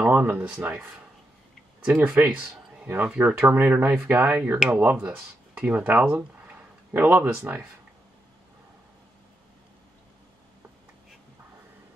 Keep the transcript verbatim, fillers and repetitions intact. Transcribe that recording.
On on this knife. It's in your face. You know, if you're a Terminator knife guy, you're gonna love this. T one thousand, you're gonna love this knife.